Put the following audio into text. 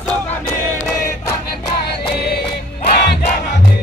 Pasukan militan NKRI. Harga mati.